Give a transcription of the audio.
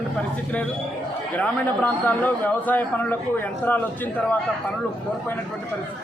పరిస్థితి లేదు. గ్రామీణ ప్రాంతాల్లో వ్యవసాయ పనులకు యంత్రాలు వచ్చిన తర్వాత పనులు కోల్పోయినటువంటి పరిస్థితి.